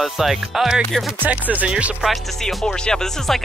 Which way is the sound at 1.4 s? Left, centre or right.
Right.